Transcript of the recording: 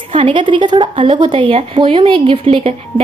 सिखाने का तरीका थोड़ा अलग होता है यार। मोयो में एक गिफ्ट लेकर।